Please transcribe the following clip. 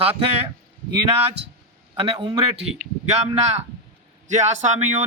સાથે ઈણાજ અને ઉમરેઠી ગામના જે આસામીઓ.